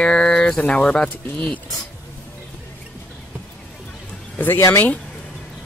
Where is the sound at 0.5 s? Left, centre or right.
Left.